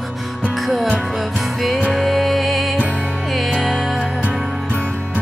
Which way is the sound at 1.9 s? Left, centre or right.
Centre.